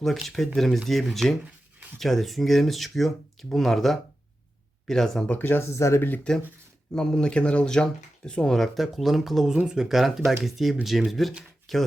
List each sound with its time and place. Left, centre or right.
0.0 s speech: centre
5.4 s speech: left
5.7 s speech: left
6.3 s speech: centre